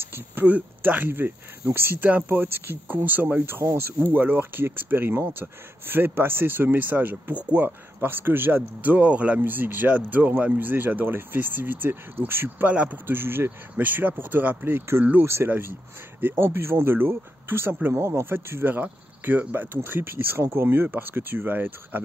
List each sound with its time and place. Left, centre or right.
0.0 s a sound: right
0.5 s speech: right
2.0 s speech: right
9.4 s speech: right
12.6 s speech: right
13.0 s speech: right
15.2 s speech: right